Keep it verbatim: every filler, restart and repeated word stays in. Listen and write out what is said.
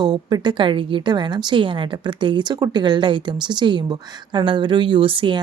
സോപ്പിട്ട് കഴുകിയിട്ട് വേണം ചെയ്യാനായിട്ട്, പ്രത്യേകിച്ച് കുട്ടികളുടെ ഐറ്റംസ് ചെയ്യുമ്പോൾ. കാരണം അവർ യൂസ് ചെയ്യാൻ.